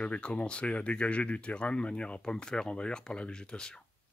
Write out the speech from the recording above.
J'avais commencé à dégager du terrain de manière à ne pas me faire envahir par la végétation.